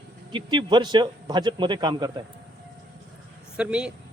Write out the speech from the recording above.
किती वर्ष भाजपमध्ये काम करताय? सर, मी